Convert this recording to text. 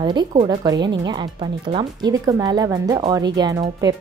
மாதிரி கூட குறைய நீங்கள் ஆட் பண்ணிக்கலாம். இதுக்கு மேலே வந்து ஆரிகானோ,